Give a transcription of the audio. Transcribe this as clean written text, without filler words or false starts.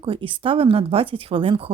І ставимо на 20 хвилин в